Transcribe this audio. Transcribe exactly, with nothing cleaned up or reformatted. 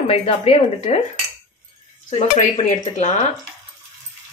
நம்ம இதை அப்படியே வந்துட்டு சும்மா ஃப்ரை பண்ணி எடுத்துக்கலாம்.